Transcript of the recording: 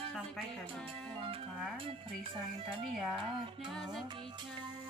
Sampai habis. Tuangkan perisa yang tadi ya. Tuh.